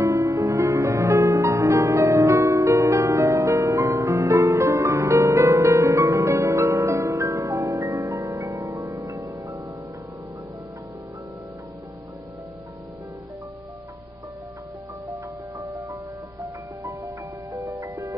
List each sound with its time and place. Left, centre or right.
0.0 s music: right
15.6 s music: right